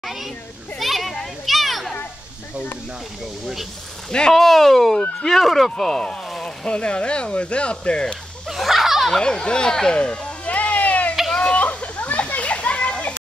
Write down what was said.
Ready, set, go! You hold the knot and go with it. Now. Oh, beautiful! Oh, now that was out there. That was out there. Dang, girl. Melissa, you're better at this.